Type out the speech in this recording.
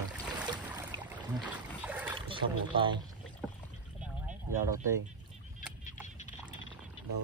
Xong một tay. Giờ đầu tiên.